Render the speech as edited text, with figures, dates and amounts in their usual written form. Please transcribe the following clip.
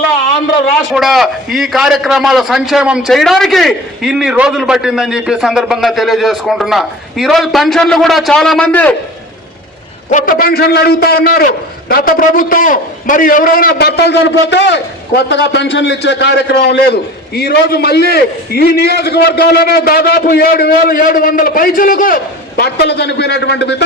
ఆంధ్ర రాష్ట్ర కూడా ఈ కార్యక్రమాల సంక్షేమం చేయడానికి ఇన్ని రోజులు పట్టిందని చెప్పి సందర్భంగా తెలియజేసుకుంటున్నా. ఈ రోజు పెన్షన్లు కూడా చాలా మంది కొత్త పెన్షన్లు అడుగుతా ఉన్నారు. గత ప్రభుత్వం మరి ఎవరైనా భర్తలు చనిపోతే కొత్తగా పెన్షన్లు ఇచ్చే కార్యక్రమం లేదు. ఈ రోజు మళ్ళీ ఈ నియోజకవర్గంలోనే దాదాపు 7,700 పైచలకు భర్తలు చనిపోయినటువంటి.